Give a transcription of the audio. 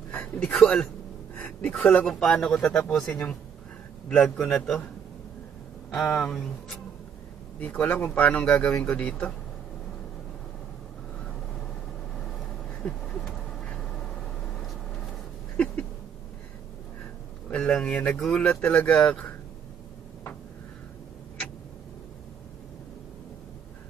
Hindi ko alam kung paano ko tatapusin yung vlog ko na to. Hindi ko alam kung paano gagawin ko dito. Walang yan. Nagulat talaga ako.